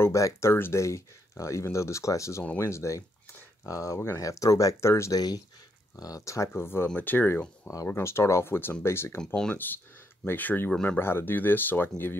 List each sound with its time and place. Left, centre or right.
0.0 s speech: left
5.1 s speech: left
6.5 s speech: left
7.7 s speech: left
9.2 s speech: centre
11.0 s speech: left